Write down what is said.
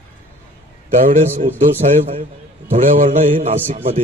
त्यावेळेस उद्धव साहेब धुळ्यावरनं हे नाशिकमध्ये.